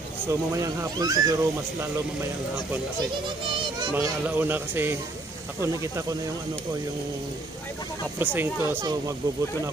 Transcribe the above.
So mamayang hapon siguro, mas lalo mamayang hapon kasi mga alauna kasi ako nakita ko na yung ano ko, yung precinct ko. So magboboto na.